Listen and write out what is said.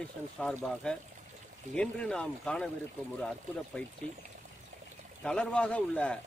சார்பாக இன்று நாம் காணவிருக்கும் ஒரு அற்புத பயிற்சி, தளர்வாக உள்ள